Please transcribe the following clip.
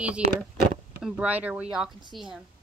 Easier and brighter where y'all can see him.